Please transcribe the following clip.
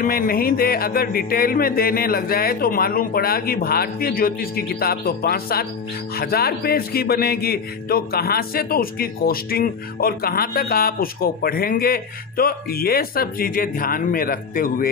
में नहीं दे, अगर डिटेल में देने लग जाए तो मालूम पड़ा कि भारतीय ज्योतिष की किताब तो 5-7 हजार पेज की बनेगी, तो कहाँ से तो उसकी कॉस्टिंग और कहाँ तक आप उसको पढ़ेंगे। तो ये सब चीज़ें ध्यान में रखते हुए।